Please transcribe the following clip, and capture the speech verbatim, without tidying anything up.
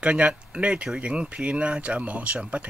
近日呢條影片呢，就喺網上不停。